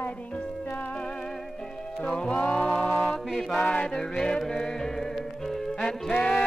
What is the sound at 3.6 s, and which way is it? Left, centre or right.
Music, left.